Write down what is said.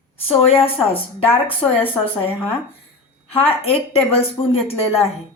Soya sauce, dark soya sauce आहे हा. हा 1 टेबलस्पून घेतलेला आहे.